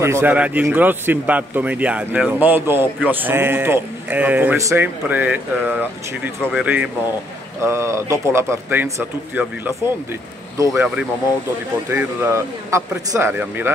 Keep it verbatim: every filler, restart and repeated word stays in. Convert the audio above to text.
Sarà di un grosso impatto mediatico. Nel modo più assoluto, eh, eh. Come sempre eh, ci ritroveremo eh, dopo la partenza tutti a Villa Fondi, dove avremo modo di poter apprezzare, ammirare.